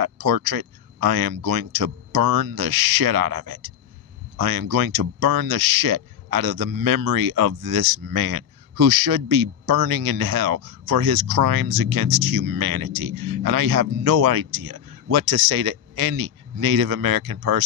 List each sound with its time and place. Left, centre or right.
0.0 s speech: right